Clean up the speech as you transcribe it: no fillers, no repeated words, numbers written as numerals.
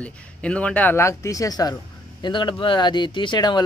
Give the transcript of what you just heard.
ఎందుకంటే ఆ లాక్ తీసేస్తారు. ఎందుకంటే అది తీసేయడం వల్ల.